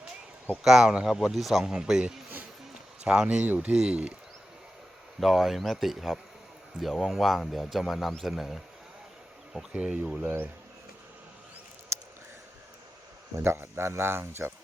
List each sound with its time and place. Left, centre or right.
0.5 s a man's voice: centre
5.2 s a man's voice: centre
9.7 s speech: centre
11.9 s a sound: right
13.4 s speech: right